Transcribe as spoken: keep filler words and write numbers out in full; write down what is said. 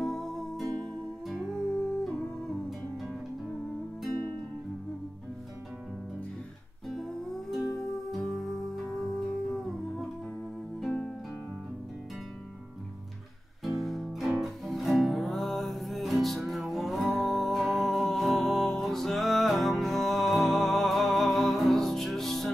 I've eaten the walls, I'm lost, just.